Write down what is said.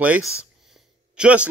Place. Just